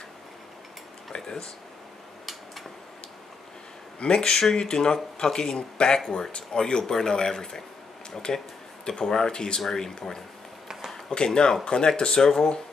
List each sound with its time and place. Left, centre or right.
1.1 s speech: centre
4.0 s speech: centre